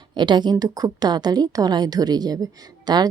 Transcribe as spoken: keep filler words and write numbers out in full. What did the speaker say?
এটা কিন্তু খুব তাড়াতাড়ি তলায় ধরে যাবে। তার।